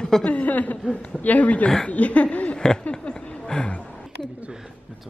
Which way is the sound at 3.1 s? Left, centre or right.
Left.